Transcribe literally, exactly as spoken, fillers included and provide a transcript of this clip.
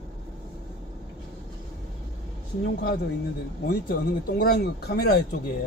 신용카드 있는데 모니터 어느 거 동그란 거 카메라 쪽에.